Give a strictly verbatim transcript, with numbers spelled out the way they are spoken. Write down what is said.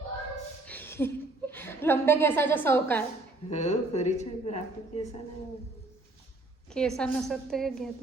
लंबे केसाचा शौक आहे. हो, खरीच आहे, पण आपली केसा नाही. केसा नसत तर हे घेत.